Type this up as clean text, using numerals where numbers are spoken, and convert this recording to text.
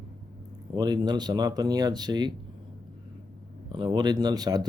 Original સનાતનિયા જ છે અને ઓરિજિનલ સાધુ.